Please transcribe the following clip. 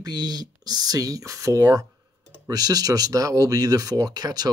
BC4 resistors. That will be the 4